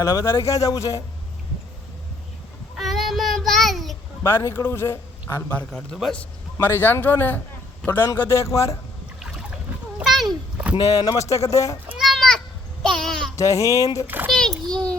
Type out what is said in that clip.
હાલ, હવે તારે ક્યાં જવું છે? બહાર નીકળવું છે? હાલ, બહાર કાઢ દો. બસ, મારી જાન છો ને તો ડન કરી દે એકવાર. ને નમસ્તે કરી દે. નમસ્તે. જય હિન્દ.